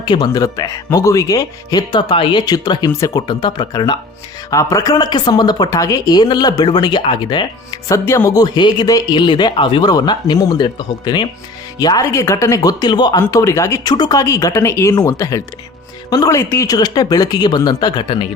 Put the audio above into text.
ಬಂದಿರುತ್ತೆ. ಮಗುವಿಗೆ ಹೆತ್ತ ತಾಯಿಯೇ ಚಿತ್ರಹಿಂಸೆ ಕೊಟ್ಟಂತ ಪ್ರಕರಣ. ಆ ಪ್ರಕರಣಕ್ಕೆ ಸಂಬಂಧಪಟ್ಟ ಹಾಗೆ ಏನೆಲ್ಲ ಬೆಳವಣಿಗೆ ಆಗಿದೆ, ಸದ್ಯ ಮಗು ಹೇಗಿದೆ, ಎಲ್ಲಿದೆ, ಆ ವಿವರವನ್ನ ನಿಮ್ಮ ಮುಂದೆ ಇಡ್ತಾ ಹೋಗ್ತೀನಿ. ಯಾರಿಗೆ ಘಟನೆ ಗೊತ್ತಿಲ್ವೋ ಅಂಥವರಿಗಾಗಿ ಚುಟುಕಾಗಿ ಈ ಘಟನೆ ಏನು ಅಂತ ಹೇಳ್ತೀನಿ. ಒಂದು ವೇಳೆ ಇತ್ತೀಚೆಗಷ್ಟೇ ಬೆಳಕಿಗೆ ಬಂದಂತ ಘಟನೆ ಇದು.